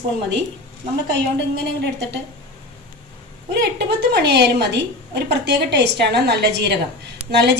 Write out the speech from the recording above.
Spoon മതി. നമ്മൾ കൈകൊണ്ട് ഇങ്ങനെ ഇങ്ങോട്ട് എടുത്തിട്ട് ഒരു 8-10 മണിയായാലും മതി. ഒരു പ്രത്യേക ടേസ്റ്റാണ് നല്ല ജീരകം. നല്ല.